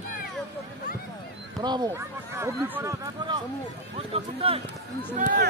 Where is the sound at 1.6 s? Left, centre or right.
Centre.